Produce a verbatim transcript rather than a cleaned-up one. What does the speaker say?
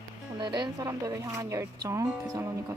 오늘은 사람들을 향한 열정 데살로니가.